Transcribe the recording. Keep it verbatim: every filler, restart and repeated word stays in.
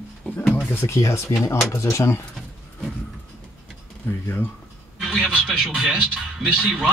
Oh, I guess the key has to be in the on position. There you go. We have a special guest, Missy.